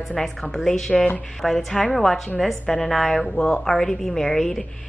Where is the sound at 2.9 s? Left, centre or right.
Centre.